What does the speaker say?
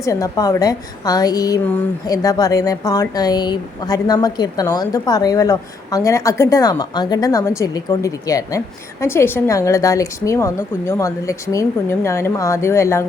ചെന്നപ്പോൾ അവിടെ ഈ എന്താ പറയുന്നത്, ഈ ഹരിനാമ കീർത്തനോ എന്തോ പറയുമല്ലോ, അങ്ങനെ അഖണ്ഡനാമം ചൊല്ലിക്കൊണ്ടിരിക്കുകയായിരുന്നേ. അതിനുശേഷം ഞങ്ങളിതാ ലക്ഷ്മിയും വന്നു, കുഞ്ഞും വന്നു. ലക്ഷ്മിയും കുഞ്ഞും ഞാനും ആദ്യവും എല്ലാം.